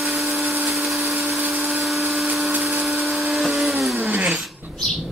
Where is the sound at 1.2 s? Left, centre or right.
Right.